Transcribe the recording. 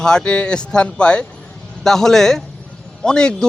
হার্টে স্থান পায়, তাহলে অনেক দূর।